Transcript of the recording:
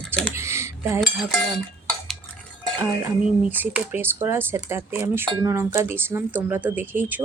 চাই। তাই ভাবলাম, আর আমি মিক্সিতে প্রেস করা, তাতে আমি শুকনো লঙ্কা দিয়েছিলাম, তোমরা তো দেখেইছো।